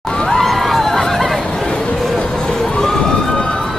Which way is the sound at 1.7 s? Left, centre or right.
Left.